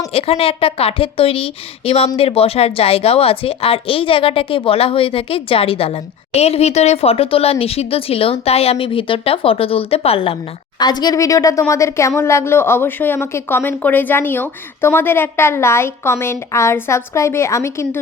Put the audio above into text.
এখানে একটা কাঠের তৈরি ইমামদের বসার জায়গাও আছে। আর এই জায়গাটাকে বলা হয়ে থাকে জারি দালান। এর ভিতরে ফটো তোলা নিষিদ্ধ ছিল, তাই আমি ভিতরটা ফটো তুলতে পারলাম না। আজকের ভিডিওটা তোমাদের কেমন লাগলো অবশ্যই আমাকে কমেন্ট করে জানিও। তোমাদের একটা লাইক, কমেন্ট আর সাবস্ক্রাইবে আমি কিন্তু